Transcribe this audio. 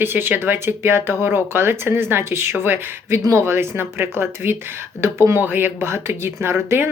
2025 року, але це не значить, що ви відмовились, наприклад, від допомоги як багатодітна родина.